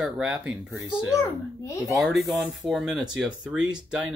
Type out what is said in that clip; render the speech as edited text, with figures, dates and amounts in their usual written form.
Start wrapping pretty soon. Minutes? We've already gone 4 minutes. You have 3 dinosaurs.